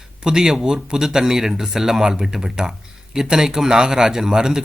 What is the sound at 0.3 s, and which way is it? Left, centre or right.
Speech, right.